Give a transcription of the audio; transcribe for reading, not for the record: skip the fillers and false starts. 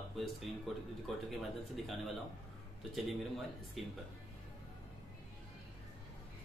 आपको screen recorder के माध्यम से दिखाने वाला हूँ। तो चलिए मेरे मोबाइल स्क्रीन पर।